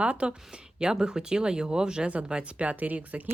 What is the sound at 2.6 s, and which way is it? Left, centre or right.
Speech, right.